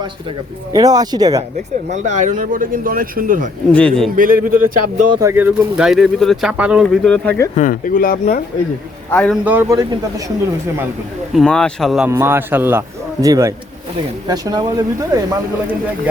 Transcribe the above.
80 টাকা পিস। এটাও 80 টাকা। হ্যাঁ, দেখছেন মালটা আয়রনের পরে কিন্তু অনেক সুন্দর হয়। জি জি। এরকম বেলের ভিতরে চাপ দেওয়া থাকে, এরকম গাইডের ভিতরে চাপানোর ভিতরে থাকে। এগুলো আপনার এই যে আয়রন দেওয়ার পরে কিন্তু এত সুন্দর হয়েছে মালগুলো। মাশাল্লাহ মাশাল্লাহ। জি ভাই। এই দেখেন ফ্যাশনেবলের ভিতরে এই মালগুলো কিন্তু এক।